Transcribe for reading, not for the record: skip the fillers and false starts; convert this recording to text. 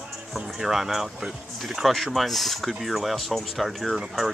From here on out, but did it cross your mind that this could be your last home start here in a Pirate